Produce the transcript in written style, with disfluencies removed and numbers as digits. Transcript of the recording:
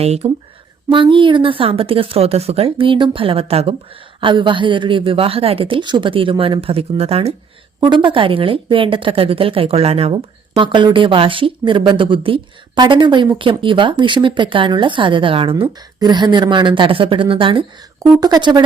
ും മങ്ങിയിടുന്ന സാമ്പത്തിക സ്രോതസ്സുകൾ വീണ്ടും ഫലവത്താകും. അവിവാഹിതരുടെ വിവാഹകാര്യത്തിൽ ശുഭതീരുമാനം ഭവിക്കുന്നതാണ്. കുടുംബകാര്യങ്ങളിൽ വേണ്ടത്ര കരുതൽ കൈക്കൊള്ളാനാവും. മക്കളുടെ വാശി, നിർബന്ധബുദ്ധി, പഠന വൈമുഖ്യം ഇവ വിഷമിപ്പിക്കാനുള്ള സാധ്യത കാണുന്നു. ഗൃഹനിർമ്മാണം തടസ്സപ്പെടുന്നതാണ്. കൂട്ടുകച്ചവട.